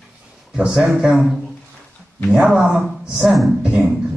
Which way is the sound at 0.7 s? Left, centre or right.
Centre.